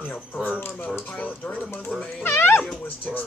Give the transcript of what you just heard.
Perform a pilot during the month of May. The idea was to